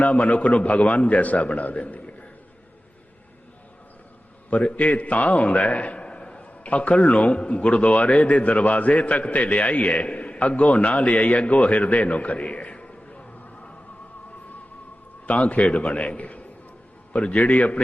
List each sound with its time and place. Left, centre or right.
0.0 s a man's voice: left
4.4 s a man's voice: left
15.3 s a man's voice: left